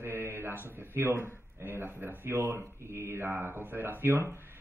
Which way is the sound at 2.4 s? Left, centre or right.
Right.